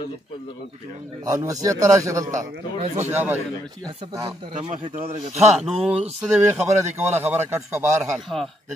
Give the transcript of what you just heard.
او نو وصیت راشه دلته. ها، نو څه دې وی خبره دې کوله، خبره کټ شوه. بهر حال.